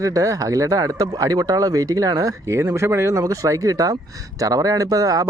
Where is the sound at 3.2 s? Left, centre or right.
Right.